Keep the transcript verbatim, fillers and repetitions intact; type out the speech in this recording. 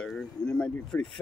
And it might be pretty.